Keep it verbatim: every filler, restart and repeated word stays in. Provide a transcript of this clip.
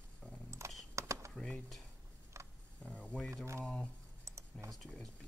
And create uh, wait a while. Next to S B.